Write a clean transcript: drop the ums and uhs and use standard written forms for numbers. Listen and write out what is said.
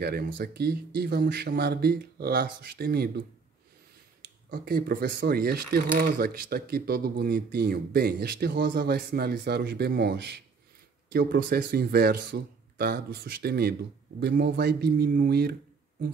Pegaremos aqui e vamos chamar de Lá sustenido. Ok, professor, e este rosa que está aqui todo bonitinho? Bem, este rosa vai sinalizar os bemóis, que é o processo inverso, tá, do sustenido. O bemol vai diminuir um